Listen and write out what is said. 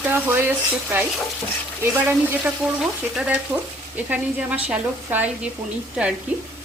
হয়ে এসছে প্রায়। এবার আমি যেটা করব সেটা দেখো, এখানে যে আমার শ্যালো ফ্রাই যে পনিরটা আর কি,